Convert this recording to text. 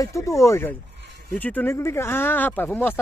Tudo hoje, olha. E Titunico fica, ah, rapaz, vou mostrar.